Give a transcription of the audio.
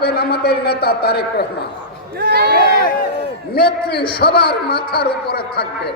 আমাদের নেতা তারেক রহমান। নেত্রী সবার মাথার উপরে থাকবে।